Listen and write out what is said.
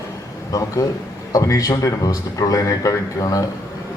നമുക്ക് അഭിനയിച്ചുകൊണ്ട് വരുമ്പോൾ സ്ക്രിപ്റ്റുള്ളതിനേക്കാൾ എനിക്കാണ്.